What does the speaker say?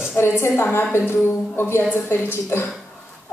Rețeta mea pentru o viață fericită.